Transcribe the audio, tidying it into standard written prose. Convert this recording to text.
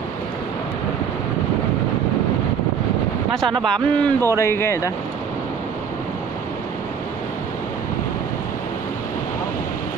Mà sao nó bám vô đây ghê vậy ta?